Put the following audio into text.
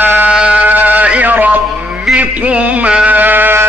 ربكما؟